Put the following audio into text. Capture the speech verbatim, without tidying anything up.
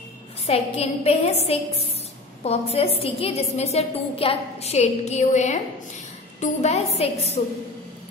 Second पे है six boxes, ठीक है, जिसमें से टू क्या शेड किए हुए हैं, two by six.